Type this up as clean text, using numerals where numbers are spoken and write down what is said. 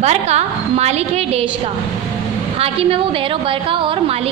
बर का मालिक है डैश का। हाकिम है वो बहरो बर का और मालिक।